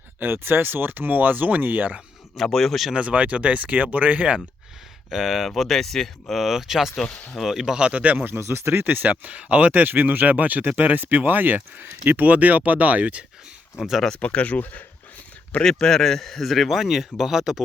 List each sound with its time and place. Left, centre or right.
0.2 s speech: right
2.3 s speech: centre
2.9 s speech: right
5.1 s speech: centre
6.5 s speech: centre
7.0 s speech: left
7.4 s speech: centre
7.8 s speech: right
8.3 s speech: right
8.8 s speech: right
13.7 s speech: centre
14.2 s speech: left
14.6 s speech: left
15.6 s speech: centre